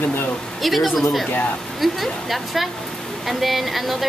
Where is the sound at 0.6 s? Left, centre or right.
Centre.